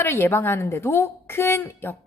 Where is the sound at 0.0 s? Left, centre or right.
Left.